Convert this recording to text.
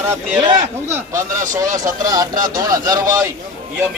13, 15, 16, 17, 18, 2000 रुपये. एम.